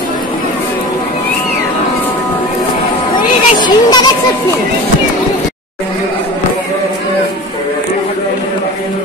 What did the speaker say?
শিংটা দেখছিস?